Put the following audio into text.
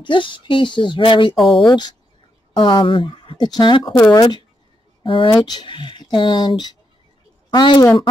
This piece is very old. It's on a cord, all right, and I am